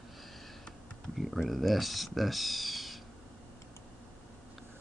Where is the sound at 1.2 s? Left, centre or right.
Centre.